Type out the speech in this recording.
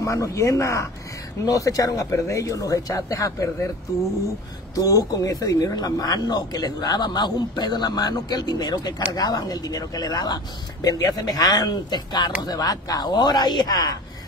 Manos llenas. No se echaron a perder ellos, los echaste a perder tú con ese dinero en la mano, que les duraba más un pedo en la mano que el dinero que cargaban, el dinero que le daban. Vendía semejantes carros de vaca. Ahora, hija,